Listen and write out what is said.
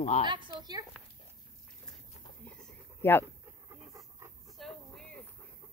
Lot. Axel, here. Yep. He's so weird.